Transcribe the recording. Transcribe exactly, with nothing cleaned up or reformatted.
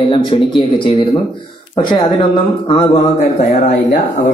എല്ലാം ക്ഷണിക്കുകയൊക്കെ ചെയ്തിരുന്നു. പക്ഷെ അതിനൊന്നും ആ വിഭാഗക്കാർ തയ്യാറായില്ല. അവർ.